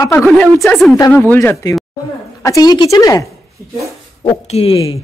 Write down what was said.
पापा को ना ऊंचा सुनता मैं भूल जाती हूँ। अच्छा ये किचन है, ओके।